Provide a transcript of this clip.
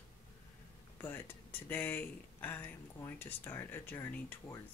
But today I am going to start a journey towards